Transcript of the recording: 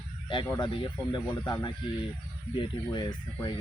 11টার দিকে ফোন দিয়ে বলে তার নাকি বিয়ে ঠিক হয়ে।